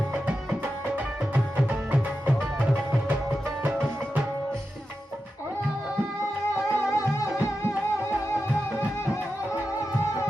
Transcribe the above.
(no speech)